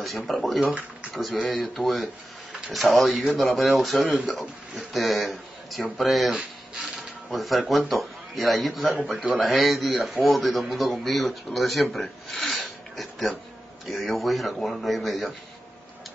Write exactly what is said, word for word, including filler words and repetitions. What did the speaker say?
Siempre, porque yo, inclusive yo estuve el sábado allí viendo la pelea de boxeo, yo, este, siempre pues, frecuento ir allí, tú sabes, compartir con la gente y la foto y todo el mundo conmigo, lo de siempre. Este, y yo fui, era como las nueve y media.